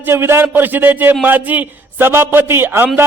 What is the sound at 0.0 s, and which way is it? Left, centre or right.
A man's voice, right.